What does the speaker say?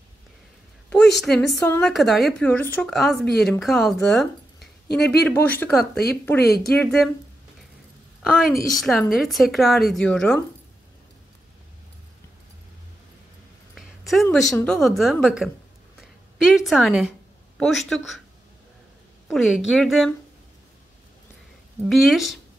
Bu işlemi sonuna kadar yapıyoruz. Çok az bir yerim kaldı. Yine bir boşluk atlayıp buraya girdim. Aynı işlemleri tekrar ediyorum. Tığın başını doladım. Bakın. Bir tane boşluk, buraya girdim. 1,